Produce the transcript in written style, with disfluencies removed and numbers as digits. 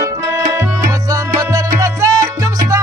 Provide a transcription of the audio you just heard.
وزان به در نظر کم ستا.